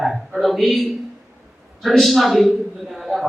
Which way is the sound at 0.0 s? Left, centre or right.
Centre.